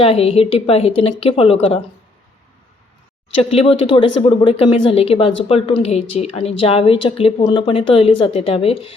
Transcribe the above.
आहे ही टिप आहे, ती नक्की फॉलो करा. चकलीभोवती थोडेसे बुडबुडे कमी झाले की बाजू पलटून घ्यायची आणि ज्यावेळी चकली पूर्णपणे तळली जाते त्यावेळी.